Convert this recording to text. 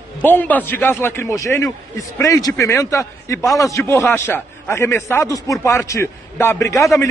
Bombas de gás lacrimogênio, spray de pimenta e balas de borracha, arremessados por parte da Brigada Militar.